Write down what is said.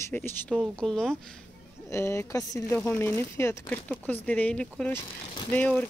Ve iç dolgulu Casilda Home'nin fiyatı 49 lira 50 kuruş. Ve.